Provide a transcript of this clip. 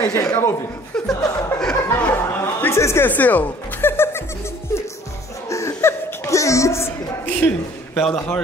Gente, acabou o vídeo. O que você esqueceu? Que é isso? Léo da.